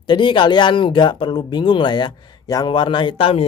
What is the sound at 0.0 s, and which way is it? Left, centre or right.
Speech, left.